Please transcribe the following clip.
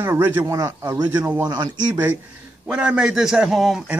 Original one on eBay when I made this at home, and